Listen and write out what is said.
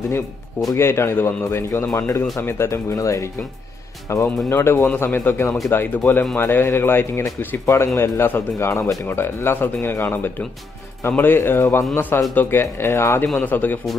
അതിന് കുറുകെയായിട്ടാണ് ഇത് വന്നത്. എനിക്ക് തോന്നുന്നു മണ്ണെടുക്കുന്ന സമയത്തായിട്ടും വീണതായിരിക്കും. അപ്പോൾ മുന്നോട്ട് പോകുന്ന സമയത്തൊക്കെ നമുക്കിതാ ഇതുപോലെ മലനിരകളായിട്ട് ഇങ്ങനെ കൃഷിപ്പാടങ്ങൾ എല്ലാ സ്ഥലത്തും കാണാൻ പറ്റും കേട്ടോ. എല്ലാ സ്ഥലത്തും ഇങ്ങനെ കാണാൻ പറ്റും. നമ്മൾ വന്ന സ്ഥലത്തൊക്കെ, ആദ്യം വന്ന സ്ഥലത്തൊക്കെ ഫുൾ